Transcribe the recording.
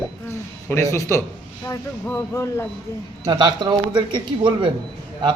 শরীর সুস্থ? একটু ঘোর ঘোর লাগছে। না, ডাক্তারবাবুদেরকে কি বলবেন?